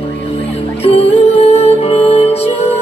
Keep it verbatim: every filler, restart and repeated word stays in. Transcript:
Kelak.